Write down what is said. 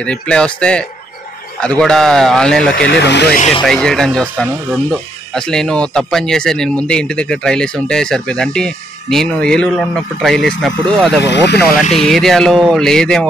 Reply వస్తే అది కూడా ఆన్లైన్లోకి వెళ్ళి రెండు అయితే ట్రై చేయడానికి చూస్తాను. రెండు అసలు నేను తప్పని చేసే నేను ముందే ఇంటి దగ్గర ట్రైల్ వేసి ఉంటే సరిపోయేది. అంటే నేను ఏలూరులో ఉన్నప్పుడు ట్రైల్ వేసినప్పుడు అది ఓపెన్ అవ్వాలి, అంటే ఏరియాలో లేదేమో.